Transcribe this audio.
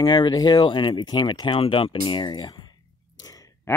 Over the hill, and it became a town dump in the area.